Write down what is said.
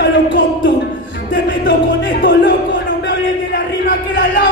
Lo conto, te meto con esto, loco, no me hables de la rima que la.